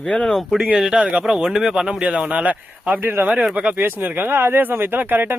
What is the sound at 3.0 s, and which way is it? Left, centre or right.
Speech, right.